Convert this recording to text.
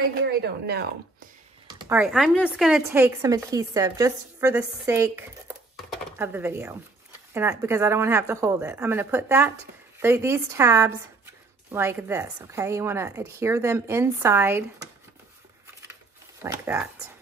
Right here, I don't know. All right, I'm just gonna take some adhesive just for the sake of the video, because I don't wanna have to hold it. I'm gonna put these tabs like this, okay? You wanna adhere them inside like that.